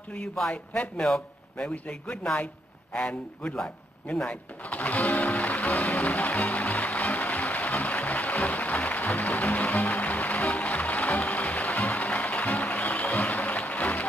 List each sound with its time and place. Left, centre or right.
1.0 s a man's voice: centre
5.1 s music: left